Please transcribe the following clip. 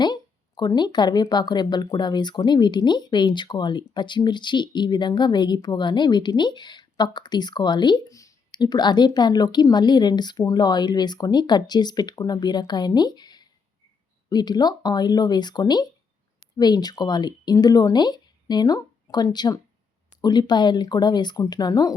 కొన్ని కరివేపాకు రెబ్బలు కూడా వేసుకొని వీటిని వేయించుకోవాలి. పచ్చిమిర్చి ఈ విధంగా వేగిపోగానే వీటిని పక్కకు తీసుకోవాలి. ఇప్పుడు అదే ప్యాన్లోకి మళ్ళీ 2 స్పూన్ల ఆయిల్ వేసుకొని కట్ చేసి పెట్టుకున్న బీరకాయని వీటిలో ఆయిల్లో వేసుకొని వేయించుకోవాలి. ఇందులోనే నేను కొంచెం ఉల్లిపాయల్ని కూడా వేసుకుంటున్నాను.